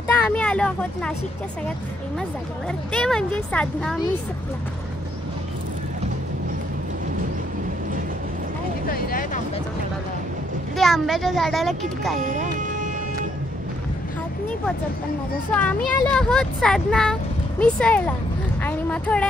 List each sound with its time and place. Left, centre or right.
0.3 s speech: centre
2.9 s speech: centre
8.8 s vehicle: left
10.8 s speech: centre
12.2 s speech: right
15.5 s speech: centre